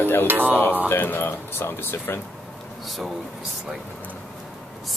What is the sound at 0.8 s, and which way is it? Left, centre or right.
Speech, left.